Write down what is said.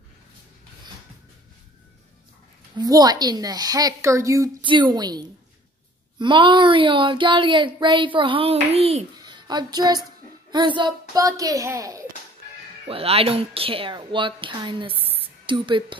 What in the heck are you doing? Mario, I've got to get ready for Halloween. I'm dressed as a buckethead. Well, I don't care what kind of stupid